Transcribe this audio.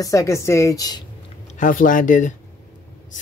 The second stage have landed.